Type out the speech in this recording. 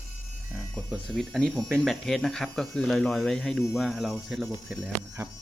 กดเปิดสวิตช์อันนี้ผมเป็นแบบ test นะครับ ก็คือลอยๆไว้ให้ดูว่าเราเซตระบบเสร็จแล้วนะครับ